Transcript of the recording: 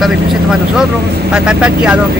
Beneficio para nosotros, para estar parqueados.